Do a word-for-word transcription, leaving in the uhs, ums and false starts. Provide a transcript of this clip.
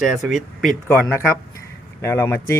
แจสวิตช์ปิดก่อนนะครับ แล้วเรามาจี้